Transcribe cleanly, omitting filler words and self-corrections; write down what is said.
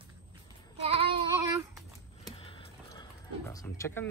Got some chicken.